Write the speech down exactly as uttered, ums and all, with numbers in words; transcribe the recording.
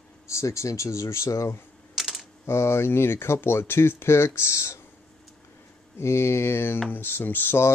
Six inches or so. Uh, you need a couple of toothpicks and some saw.